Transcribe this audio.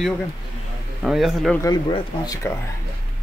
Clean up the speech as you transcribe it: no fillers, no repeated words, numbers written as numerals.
Ah, ya salió el garlic bread. Vamos a checar.